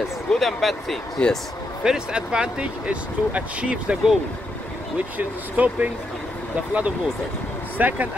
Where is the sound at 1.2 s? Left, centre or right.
Centre.